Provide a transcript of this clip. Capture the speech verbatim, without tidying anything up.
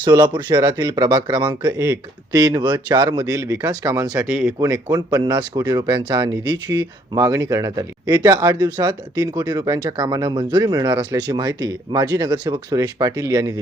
सोलापूर शहरातील प्रभाग क्रमांक एक, तीन व चार मधील विकास कामांसाठी एकूण एकोणपन्नास कोटी रुपयांचा निधीची मागणी करण्यात आली. येत्या आठ दिवसात तीन कोटी रुपयांच्या कामांना मंजुरी मिळणार असल्याची माहिती माजी नगरसेवक सुरेश पाटील यांनी दिली.